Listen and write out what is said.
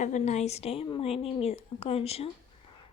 Have a nice day. My name is Akansha.